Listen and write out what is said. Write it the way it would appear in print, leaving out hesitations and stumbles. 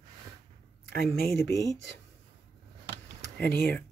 I made a bead, and here.